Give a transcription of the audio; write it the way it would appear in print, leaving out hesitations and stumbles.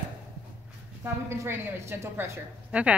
That's how we've been training him, is gentle pressure. Okay.